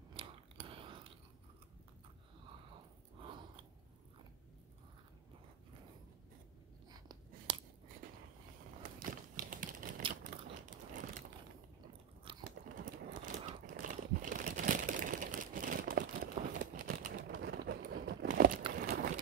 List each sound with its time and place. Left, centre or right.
0.1 s biting: right
3.2 s chewing: centre
6.9 s writing: centre
9.4 s typing: right
10.2 s a sound: right
12.4 s crumpling: right
18.8 s clip-clop: right